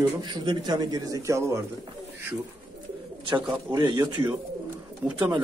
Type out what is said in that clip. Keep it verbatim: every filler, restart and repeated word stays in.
Şurada bir tane gerizekalı vardı. Şu çakal oraya yatıyor. Muhtemelen.